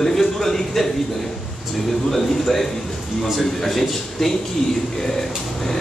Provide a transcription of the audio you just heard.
Levedura líquida é vida, né? Levedura líquida é vida. E a gente tem que